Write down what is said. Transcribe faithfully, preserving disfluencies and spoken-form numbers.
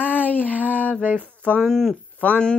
I have a fun, fun.